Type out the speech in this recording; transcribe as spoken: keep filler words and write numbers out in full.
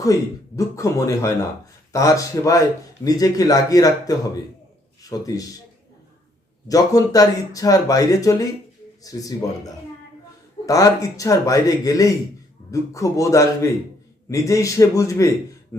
দুঃখই দুঃখ মনে হয় না, তার সেবায় নিজেকে লাগিয়ে রাখতে হবে। সতীশ, যখন তার ইচ্ছার বাইরে চলি? শ্রী শ্রী বরদা, তার ইচ্ছার বাইরে গেলেই দুঃখ বোধ আসবে, নিজেই সে বুঝবে।